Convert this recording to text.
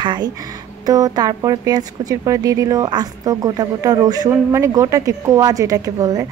খাই। তো তারপরে পেঁয়াজ কুচির পরে দিয়ে দিল আস্ত গোটা গোটা রসুন, মানে গোটা কি কোয়া যেটাকে বলে।